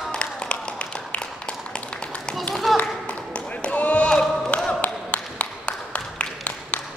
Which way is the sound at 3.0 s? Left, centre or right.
Centre.